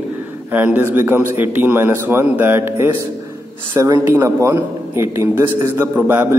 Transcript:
and this becomes 18 minus 1, that is 17 upon 18. This is the probability.